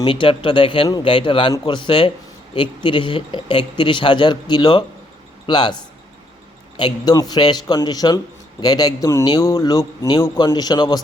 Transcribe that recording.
মিটারটা দেখেন, গাড়িটা রান করছে 31,000 কিলো প্লাস, একদম ফ্রেশ কন্ডিশন। গাড়িটা একদম new look, new condition অবস্থা।